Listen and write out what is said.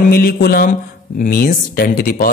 Millicoulomb means 10 to the power